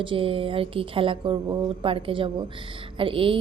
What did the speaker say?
যে আর কি খেলা করব, পার্কে যাব। আর এই।